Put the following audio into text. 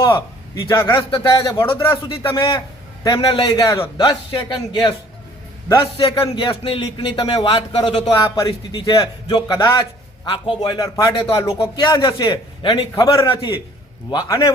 ઈજાગ્રસ્ત થયા છે. વડોદરા સુધી તમે તેમને લઈ ગયા છો. 10 સેકન્ડ ગેસ, 10 સેકન્ડ ગેસની લીકની તમે વાત કરો છો તો આ પરિસ્થિતિ છે. જો કદાચ આખો બોઇલર ફાટે તો આ લોકો ક્યાં જશે એની ખબર નથી. અને